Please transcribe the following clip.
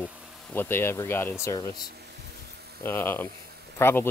what they ever got in service. Probably.